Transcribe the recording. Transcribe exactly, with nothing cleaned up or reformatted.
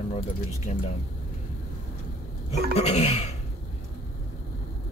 Road that we just came down.